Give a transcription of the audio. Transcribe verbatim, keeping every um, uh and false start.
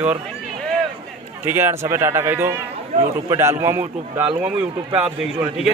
और ठीक है यार, सभी टाटा कही दो, यूट्यूब पे डालूंगा मैं, यूट्यूब डालूंगा मैं यूट्यूब पे, आप देख जो, ठीक है।